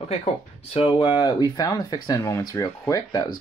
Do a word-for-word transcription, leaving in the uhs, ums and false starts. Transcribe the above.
Okay, cool. So uh, we found the fixed end moments real quick. That was